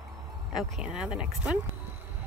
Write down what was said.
Okay, now the next one.